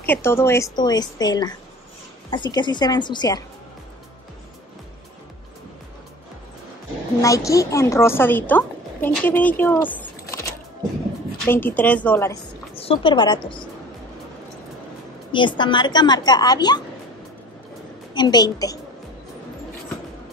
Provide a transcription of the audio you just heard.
Que todo esto es tela, así que sí se va a ensuciar. Nike en rosadito. Ven qué bellos. $23. Súper baratos. Y esta marca, marca Avia, en 20.